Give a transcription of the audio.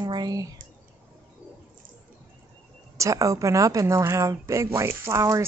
Ready to open up, and they'll have big white flowers.